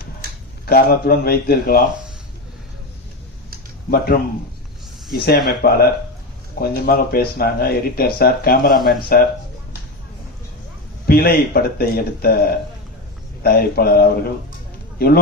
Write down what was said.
காரணத்துடன் வைத்திருக்கலாம். மற்றும் இசையமைப்பாளர் கொஞ்சமாக பேசினாங்க. Editor sir, cameraman sir, பிழை படத்தை எடுத்த தயாரிப்பாளர் அவர்கள்.